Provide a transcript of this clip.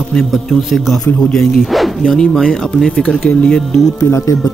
अपने बच्चों से गाफिल हो जाएंगी, यानी माएँ अपने फ़िक्र के लिए दूध पिलाते।